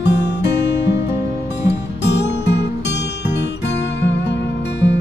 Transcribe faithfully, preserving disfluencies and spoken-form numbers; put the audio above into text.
(no speech)